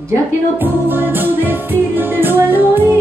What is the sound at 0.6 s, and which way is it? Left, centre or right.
Music, right.